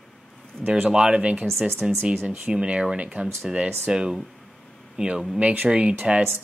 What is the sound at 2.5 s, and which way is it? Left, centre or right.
Speech, right.